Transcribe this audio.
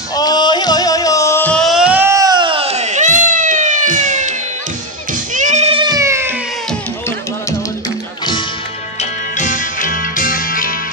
Oy, oy, oy, oy.